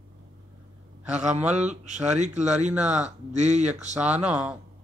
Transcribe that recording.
هغه مل شریک لري نه دی یکسان.